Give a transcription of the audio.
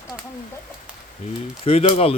Bakın da İyi, köyde kalıyor.